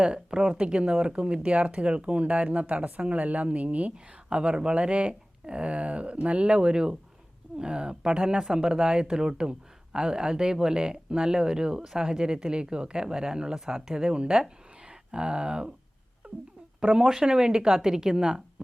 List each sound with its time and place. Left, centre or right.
0.0 s speech: right
3.9 s speech: right
16.8 s speech: right
17.1 s a woman's voice: centre